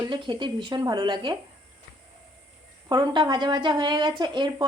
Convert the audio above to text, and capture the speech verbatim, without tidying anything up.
করলে খেতে ভীষণ ভালো লাগে। ফোড়নটা ভাজা ভাজা হয়ে গেছে। এরপর।